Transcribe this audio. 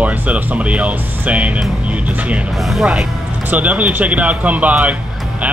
Instead of somebody else saying and you just hearing about it. Right. So definitely check it out. Come by.